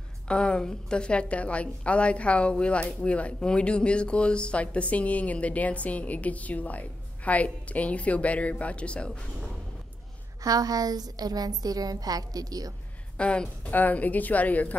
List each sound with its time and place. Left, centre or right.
0.3 s a woman's voice: centre
10.4 s a woman's voice: right
13.2 s a woman's voice: centre